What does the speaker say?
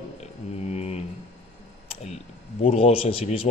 Burgos en sí mismo.